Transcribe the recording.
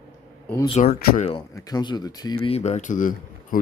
Ozark Trail. It comes with a TV back to the